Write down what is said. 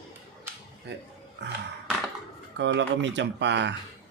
ก็แล้วก็มีจำปา